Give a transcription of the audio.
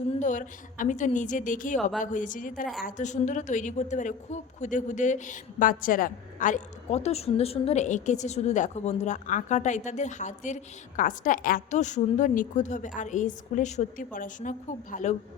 সুন্দর, আমি তো নিজে দেখেই অবাক হয়ে যাচ্ছি যে তারা এত সুন্দরও তৈরি করতে পারে। খুব খুদে খুদে বাচ্চারা, আর কত সুন্দর সুন্দর এঁকেছে শুধু দেখো বন্ধুরা, আঁকাটাই তাদের হাতের কাজটা এত সুন্দর নিখুঁতভাবে। আর এই স্কুলে সত্যি পড়াশোনা খুব ভালো।